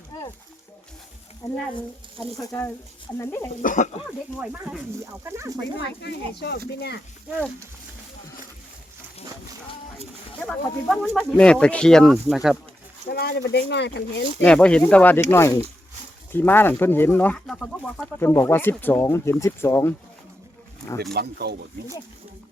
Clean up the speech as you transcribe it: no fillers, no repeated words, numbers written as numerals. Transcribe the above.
อันนั้นอันเขาก็อันนั้นนี่โอ้เด็กน้อยมากสีเอาก็น่าไปหน่อย ให้โชคพี่เนี่ย เออแต่ว่าเขาไปเบิ่งมันบ่เห็น แม่ตะเคียนนะครับ แต่ว่าจะเป็นเด็กน้อยคันเห็น แม่บ่เห็นแต่ว่าเด็กน้อยที่มานั่นเพิ่นเห็นเนาะ เราเขาบ่บอกเขา เพิ่นบอกว่า12เห็น12 เป็นหลังเก่าแบบนี้